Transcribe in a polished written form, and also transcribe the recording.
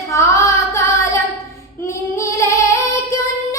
ആ കാലം നിന്നിലേക്കുന്നതിച്ചു.